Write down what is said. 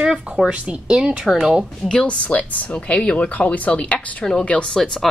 Of course, the internal gill slits. Okay, you'll recall we saw the external gill slits